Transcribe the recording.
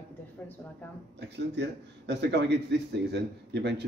Make a difference when I can. Excellent, yeah. So going into this season, you mentioned